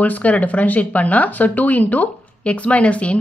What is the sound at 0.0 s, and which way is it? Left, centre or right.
Speech, left.